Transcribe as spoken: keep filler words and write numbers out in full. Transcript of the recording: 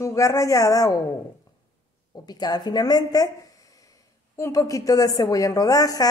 Lechuga rallada o, o picada finamente, un poquito de cebolla en rodajas.